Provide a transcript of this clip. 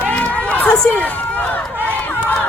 사실.